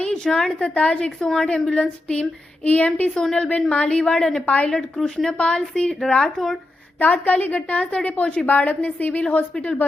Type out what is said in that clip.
જાણ થતાં જ 108 ambulance team, EMT સોનલબેન માલીવાડ અને પાયલટ કૃષ્ણપાલસિંહ રાઠોડ તાત્કાલિક ઘટના સ્થળે પહોંચી બાળકને સિવિલ હોસ્પિટલ.